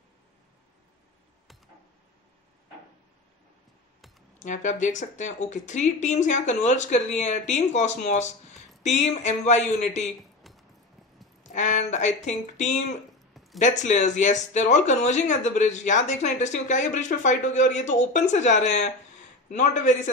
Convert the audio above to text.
यहाँ पे आप देख सकते हैं। ओके, 3 टीम्स यहाँ कन्वर्ज कर रही हैं, team Cosmos, team MY Unity and I think team Death Slayers. Yes, they are all converging at the bridge. यहाँ देखना इंटरेस्टिंग, क्या ये ब्रिज पे फाइट हो गया और ये तो ओपन से जा रहे हैं, not a very.